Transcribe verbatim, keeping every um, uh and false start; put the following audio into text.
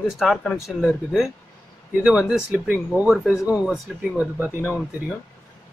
வந்து ஸ்டார் கனெக்ஷனில் இருக்குது. இது வந்து ஸ்லிப்ரிங், ஒவ்வொரு ஃபேஸுக்கும் ஒவ்வொரு ஸ்லிப்ரிங் வருது பார்த்தீங்கன்னா உங்களுக்கு தெரியும்.